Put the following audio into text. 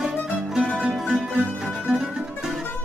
(no speech)